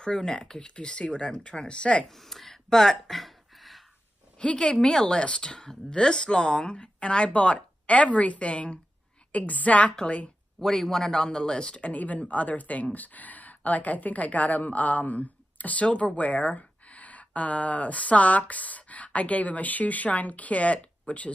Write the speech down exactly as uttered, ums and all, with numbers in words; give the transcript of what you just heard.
Crew neck, if you see what I'm trying to say. But he gave me a list this long, and I bought everything exactly what he wanted on the list, and even other things. Like I think I got him um, silverware, uh, socks. I gave him a shoe shine kit, which is